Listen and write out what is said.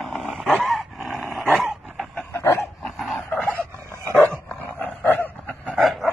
(no speech)